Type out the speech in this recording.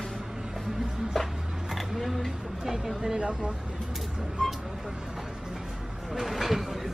Okay, you can turn it off now.